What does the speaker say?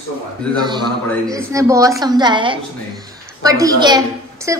मुझे ज़्यादा सुनाना पड़ा ही नहीं। इसने बहुत समझाया है। कुछ नहीं। पर ठीक है, सिर्फ।